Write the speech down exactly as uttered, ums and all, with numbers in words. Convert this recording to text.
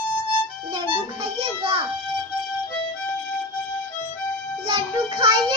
लड्डू खाइएगा? लड्डू खाइए।